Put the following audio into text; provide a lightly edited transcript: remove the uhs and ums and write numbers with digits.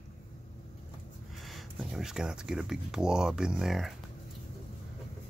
I think I'm just gonna have to get a big blob in there.